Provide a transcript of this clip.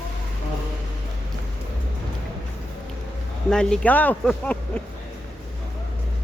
Naligaw.